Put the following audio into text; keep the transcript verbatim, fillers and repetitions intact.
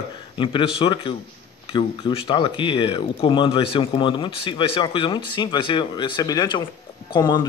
impressora que eu, que eu, que eu instalo aqui. É, o comando vai ser um comando muito simples, vai ser uma coisa muito simples, vai ser semelhante a um comando.